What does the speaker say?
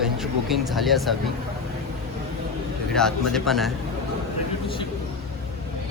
यांची बुकिंग झाली असावी. इकडे आतमध्ये पण आहे.